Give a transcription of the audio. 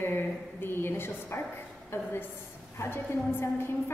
The initial spark of this project in One Sound came from.